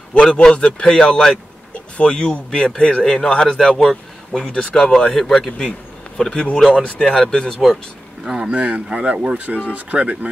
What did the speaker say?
What was the payout like for you being paid as an A&R? How does that work when you discover a hit record beat? For the people who don't understand how the business works. Oh man, how that works is it's credit, man.